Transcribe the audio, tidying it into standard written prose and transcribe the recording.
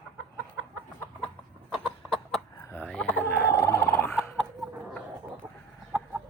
Ayan, tingnan mo.